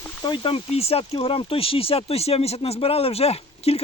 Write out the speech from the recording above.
Той там 50 кг, той 60, той 70 назбирали вже кілька.